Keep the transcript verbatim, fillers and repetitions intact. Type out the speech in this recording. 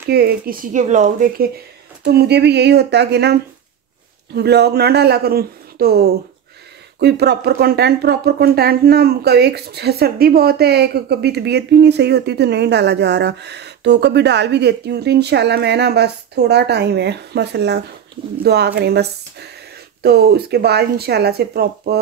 के किसी के व्लॉग देखे तो मुझे भी यही होता कि ना व्लॉग ना डाला करूं तो कोई proper content proper content ना, एक सर्दी बहुत है, एक कभी तबीयत भी नहीं सही होती तो नहीं डाला जा रहा, तो कभी डाल भी देती हूँ। तो इंशाल्लाह मैं ना बस थोड़ा टाइम है, बस अल्लाह दुआ करें बस, तो उसके बाद इंशाल्लाह से प्रॉपर।